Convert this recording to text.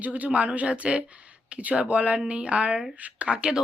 কিছু কিছু মানুষ আছে, কিছু আর বলার নেই, আর কাকে।